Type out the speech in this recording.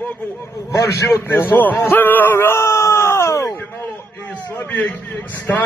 Vaš život ne su opasnosti. Čovjek je malo i slabijeg stanja.